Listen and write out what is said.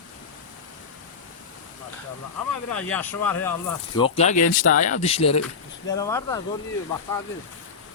Maşallah. Ama biraz yaşı var ya Allah. Yok ya, genç daha ya dişleri. İşleri var da görünüyor. Bak hadi.